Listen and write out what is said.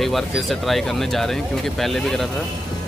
एक बार फिर से ट्राई करने जा रहे हैं, क्योंकि पहले भी करा था।